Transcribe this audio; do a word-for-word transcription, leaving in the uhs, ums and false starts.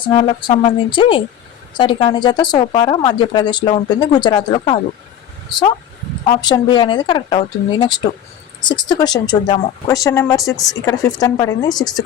ఆసనాలకు సంబంధించి సరికాని జత సోపారా మధ్యప్రదేశ్లో ఉంటుంది, గుజరాత్లో కాదు. So option B అనేది కరెక్ట్ అవుతుంది. Next sixth question చూద్దాము. Question number six, ఇక్కడ ఫిఫ్త్ అని పడింది. సిక్స్త్.